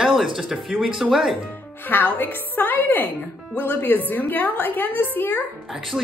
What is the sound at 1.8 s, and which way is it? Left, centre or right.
A woman's voice, left.